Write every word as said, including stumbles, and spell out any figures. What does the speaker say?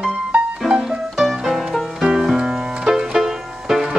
(no speech)